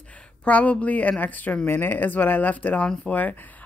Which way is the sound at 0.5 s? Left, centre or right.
Left.